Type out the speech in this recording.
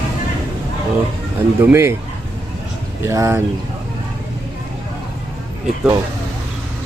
Oh, ang dumi. Yan. Ito.